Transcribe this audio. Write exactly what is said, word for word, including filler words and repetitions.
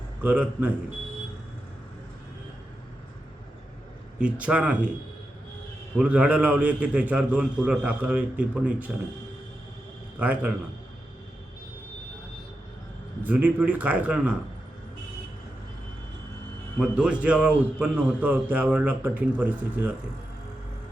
करत नाही. इच्छा नाही. फुलझाडं लावली की त्याच्यावर दोन फुलं टाकावे ती पण इच्छा नाही. काय करणार? जुनी पिढी काय करणार? मग दोष जेव्हा उत्पन्न होतो त्यावेळेला कठीण परिस्थिती जाते.